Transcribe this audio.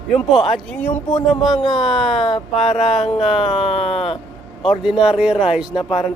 Yun po, at yun po na mga parang ordinary rice na parang